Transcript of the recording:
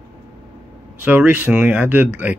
So recently I did a